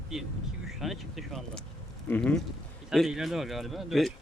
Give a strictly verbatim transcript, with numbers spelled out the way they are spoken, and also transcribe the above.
Bir, iki, üç tane çıktı şu anda. Hı hı. Bir tane ileride var galiba. Ve Dört.